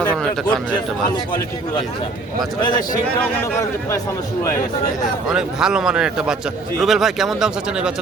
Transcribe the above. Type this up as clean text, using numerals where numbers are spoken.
একটা কানের একটা বাচ্চা। ভালো কোয়ালিটিফুল বাচ্চা। বাচ্চাটা এই যে শিংটাও মনে করেন যে পেঁচানো শুরু হয়ে গেছে। অনেক ভালো মানের একটা বাচ্চা। রুবেল ভাই, কেমন দাম চাচ্ছেন এই বাচ্চা?